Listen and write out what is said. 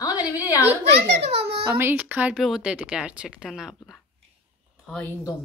Ama ben Emir'e yarın da ediyorum. Ama ilk kalbi o dedi gerçekten abla. Hain dom.